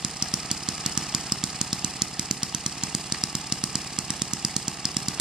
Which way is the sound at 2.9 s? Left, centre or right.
Centre.